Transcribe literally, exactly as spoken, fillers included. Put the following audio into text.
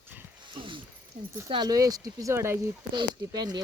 त्यांचं चालू आहे S T P जोडायची, इथं S T P आणली.